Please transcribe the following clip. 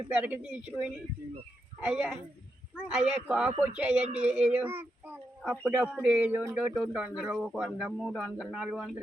పెరక తీసుకొని అయ్యా అయ్యా కాపు వచ్చాయండి. ఏదో అప్పుడప్పుడు ఏదో 200, 100, 300, 400.